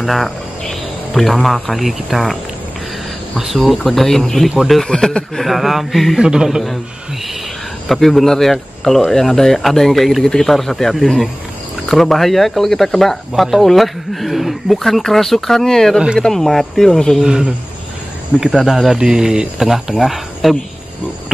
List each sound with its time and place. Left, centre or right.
0.0 s a man's voice: centre
3.3 s speech: centre
4.8 s speech: centre
5.5 s speech: centre
6.1 s a man's voice: centre
7.9 s speech: centre
10.2 s speech: centre
17.2 s a man's voice: centre
18.6 s a man's voice: centre
18.9 s speech: centre
19.6 s a man's voice: centre